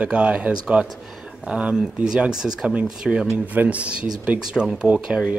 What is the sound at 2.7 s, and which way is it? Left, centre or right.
A man's voice, right.